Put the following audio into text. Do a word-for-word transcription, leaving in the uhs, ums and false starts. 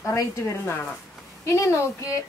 Rate വരുന്നതാണ്. ഇനി നോക്കിയേ.